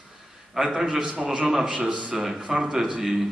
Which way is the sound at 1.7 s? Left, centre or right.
Right.